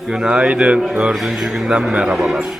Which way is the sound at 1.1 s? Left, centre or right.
Centre.